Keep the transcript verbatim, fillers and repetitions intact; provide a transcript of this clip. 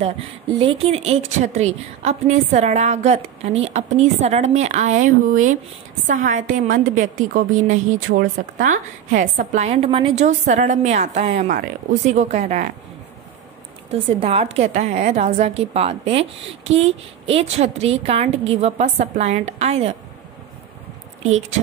लेकिन एक क्षत्रिय अपने शरणागत यानी अपनी शरण में आए हुए सहायतेमंद व्यक्ति को भी नहीं छोड़ सकता है। सप्लायंट माने जो शरण में आता है हमारे, उसी को कह रहा है। तो सिद्धार्थ कहता है राजा की बात पे कि a Kshatriya can't give up a suppliant either. एक।